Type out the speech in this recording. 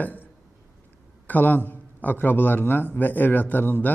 Kalan akrabalarına ve evlatlarının da.